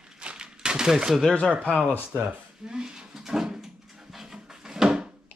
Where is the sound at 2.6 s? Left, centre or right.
Centre.